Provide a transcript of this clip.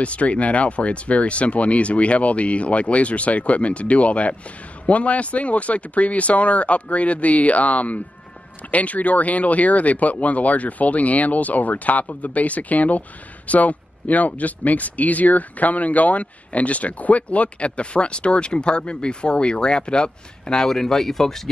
Straighten that out for you. It's very simple and easy. We have all the like laser sight equipment to do all that. One last thing, looks like the previous owner upgraded the entry door handle here. They put one of the larger folding handles over top of the basic handle. So, you know, just makes easier coming and going. And just a quick look at the front storage compartment before we wrap it up. And I would invite you folks to